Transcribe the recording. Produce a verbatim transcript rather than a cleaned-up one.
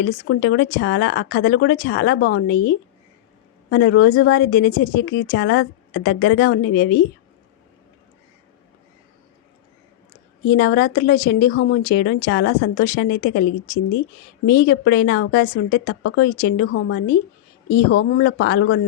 తెలుసుకుంటే కూడా చాలా, ఆ కథలు కూడా చాలా బాగున్నాయి. మన రోజువారీ దినచర్యకి చాలా దగ్గరగా ఉన్నవి అవి. ఈ నవరాత్రుల్లో చండీ హోమం చేయడం చాలా సంతోషాన్ని అయితే కలిగించింది. మీకు ఎప్పుడైనా అవకాశం ఉంటే తప్పక ఈ చండీ హోమాన్ని, ఈ హోమంలో పాల్గొన్న.